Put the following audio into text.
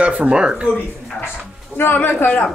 That for Mark. No, I'm gonna cut it up.